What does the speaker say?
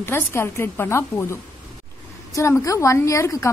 Interest calculate பண்ணா போதும். So நமக்கு 1 இயருக்கு.